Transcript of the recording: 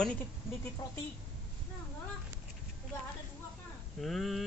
Nitip, nitip roti. Nah, enggak lah. Udah ada dua, Kak.